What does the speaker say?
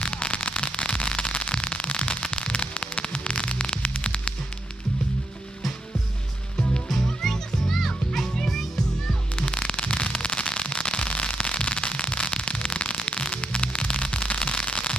A ring of smoke! I see a ring of smoke!